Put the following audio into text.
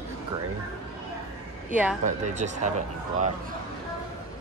Gray. Yeah. But they just have it in black.